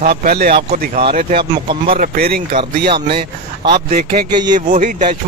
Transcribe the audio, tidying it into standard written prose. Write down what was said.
था, पहले आपको दिखा रहे थे, अब मुकम्मल रिपेयरिंग कर दिया हमने। आप देखें कि ये वही डैश।